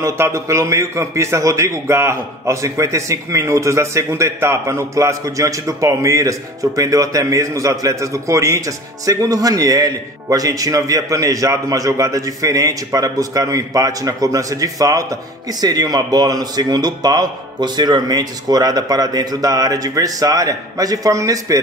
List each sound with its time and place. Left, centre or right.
0.0 s a man's voice: right
15.6 s a man's voice: right